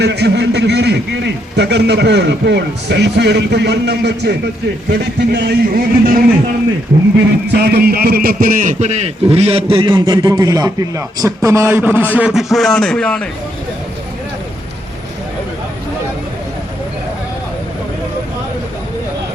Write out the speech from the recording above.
വീണ്ടും കീറി തകർന്നപ്പോൾ സെൽഫി എടുത്ത് വണ്ണം വെച്ച് ക്രെഡിറ്റിനായി ഓടി നടന്ന് കുമ്പിരിച്ചാകും കുട്ടപ്പനെ കുരിയാറ്റേക്കും കണ്ടിട്ടില്ല. ശക്തമായി പ്രതിഷേധിക്കുകയാണ്.